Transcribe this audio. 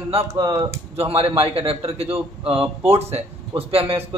ना जो हमारे माइक अडेप्टर के जो पोर्ट्स हैं उस पर हमें इसको।